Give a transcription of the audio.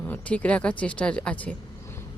ঠিক রাখার চেষ্টা আছে।